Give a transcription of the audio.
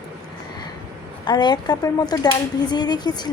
আর 1 কাপের মতো ডাল ভিজিয়ে রেখেছিলাম।